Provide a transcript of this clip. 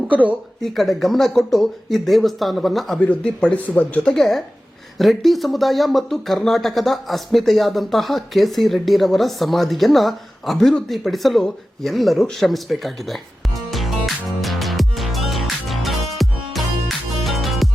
ಪ್ರಮುಖರು ಈ ಕಡೆ ಗಮನ ಕೊಟ್ಟು ಈ ದೇವಸ್ಥಾನವನ್ನು ಅಭಿವೃದ್ಧಿಪಡಿಸುವ ಜೊತೆಗೆ ರೆಡ್ಡಿ ಸಮುದಾಯ ಮತ್ತು ಕರ್ನಾಟಕದ ಅಸ್ಮಿತೆಯಾದಂತಹ ಕೆಸಿ ರೆಡ್ಡಿರವರ ಸಮಾಧಿಯನ್ನ ಅಭಿವೃದ್ಧಿಪಡಿಸಲು ಎಲ್ಲರೂ ಶ್ರಮಿಸಬೇಕಾಗಿದೆ.